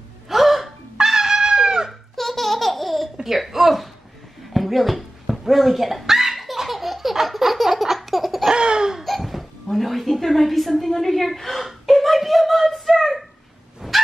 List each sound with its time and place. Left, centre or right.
0.3 s gasp: centre
0.9 s music: centre
1.9 s laughter: centre
3.3 s a sound: centre
8.5 s laughter: right
9.0 s a sound: centre
13.8 s dog: centre